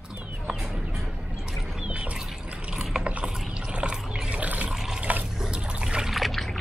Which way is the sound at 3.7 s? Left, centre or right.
Right.